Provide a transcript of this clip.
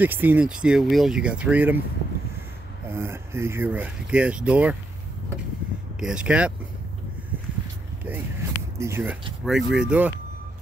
16-inch steel wheels, you got three of them. Here's your gas door, gas cap. Okay, here's your right rear door.